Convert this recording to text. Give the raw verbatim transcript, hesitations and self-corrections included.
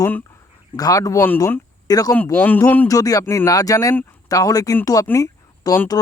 ঘাট বন্ধন, এরকম বন্ধন যদি আপনি না জানেন তাহলে কিন্তু আপনি তন্ত্র।